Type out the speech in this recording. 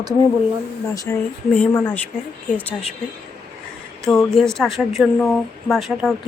প্রথমেই বললাম বাসায় মেহমান আসবে, গেস্ট আসবে। তো গেস্ট আসার জন্য বাসাটাও।